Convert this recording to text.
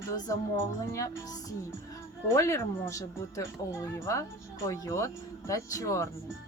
До замовлення всі. Колір може бути олива, койот та чорний.